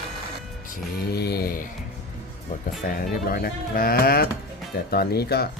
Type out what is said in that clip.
โอเค บดกาแฟเรียบร้อยนะครับ แต่ตอนนี้ก็